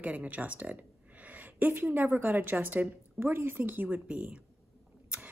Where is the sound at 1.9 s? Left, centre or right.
Right.